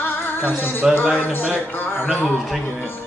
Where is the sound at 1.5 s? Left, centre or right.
Left.